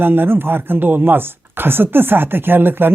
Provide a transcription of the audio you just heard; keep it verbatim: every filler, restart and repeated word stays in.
Yalanların farkında olmaz. Kasıtlı sahtekarlıklarını